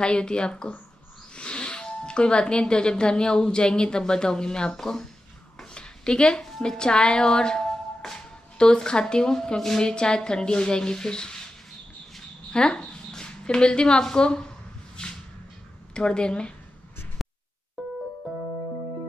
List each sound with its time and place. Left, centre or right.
0.0 s a woman's voice: left
5.6 s a sound: left
9.0 s a woman's voice: centre
12.5 s speech: left
15.0 s a sound: left
15.9 s a woman's voice: left